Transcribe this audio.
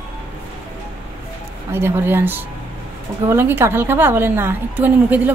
ওই দেখো রেয়াংশ, ওকে বললাম কি কাঁঠাল খাবা, বলে না, একটুখানি মুখে দিল।